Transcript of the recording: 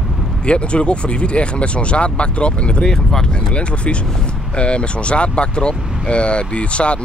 Je hebt natuurlijk ook voor die wieteggen met zo'n zaadbak erop en het regent wat en de lens wordt vies. Met zo'n zaadbak erop die het zaad